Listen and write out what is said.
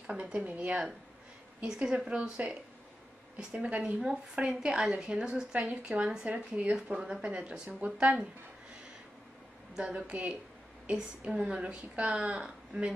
Mediado. Y es que se produce este mecanismo frente a alergenos extraños que van a ser adquiridos por una penetración cutánea, dado que es inmunológicamente.